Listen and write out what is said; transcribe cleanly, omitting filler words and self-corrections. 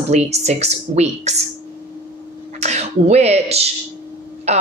6 weeks, which